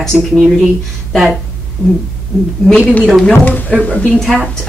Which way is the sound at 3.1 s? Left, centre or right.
Centre.